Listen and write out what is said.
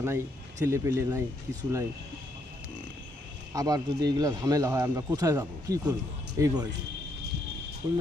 নাই, ছেলে পেলে নাই, কিছু নাই। আবার যদি এগুলো ঝামেলা হয় আমরা কোথায় যাব, কি করব এই বয়সে?